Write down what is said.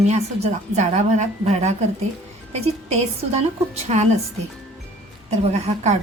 मी असं जाडा भरडा करते, त्याची टेस्टसुद्धा ना खूप छान असते. तर बघा हा काढून.